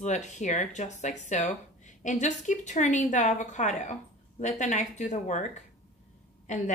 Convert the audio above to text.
Slit here, just like so. And just keep turning the avocado. Let the knife do the work. And